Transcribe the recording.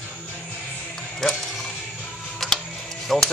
Yep. Don't.